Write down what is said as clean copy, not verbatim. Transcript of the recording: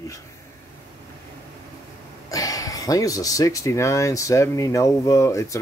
I think it's a 69, 70 Nova. It's an